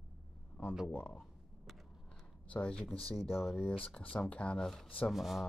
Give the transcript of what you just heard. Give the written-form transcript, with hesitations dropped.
on the wall. So as you can see though, it is some kind of some.